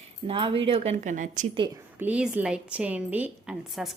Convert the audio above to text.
నా వీడియో కనుక నచ్చితే ప్లీజ్ లైక్ చేయండి అండ్ సబ్స్క్రైబ్.